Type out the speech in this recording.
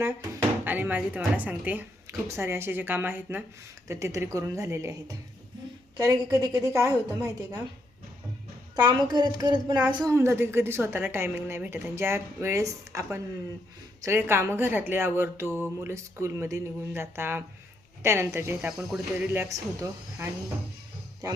आणि माझी तुम्हाला सांगते, खूप सारे असे जे कामं आहेत ना, तर ते तरी करून झालेले आहेत. कारण की कधी कधी काय होतं माहिती आहे का, कामं करत करत पण असं होऊन जातं की कधी स्वतःला टायमिंग नाही भेटत. आणि ज्या वेळेस आपण सगळे कामं घरातले आवरतो, मुलं स्कूलमध्ये निघून जाता, त्यानंतर जे आहेत आपण कुठेतरी रिलॅक्स होतो आणि.